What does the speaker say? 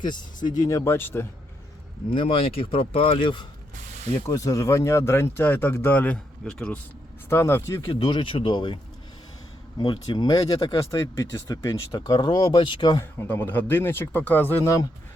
Сидіння, бачите, немає ніяких пропалів, якогось рвання, дрантя і так далі. Я ж кажу, стан автівки дуже чудовий. Мультимедіа така стоїть, п'ятиступенчата коробочка. Вон там от годинничок показує нам.